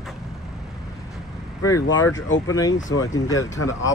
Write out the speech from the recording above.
Very large opening so I can get it kind of